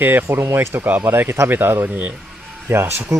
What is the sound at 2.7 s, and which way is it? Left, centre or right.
Speech, right.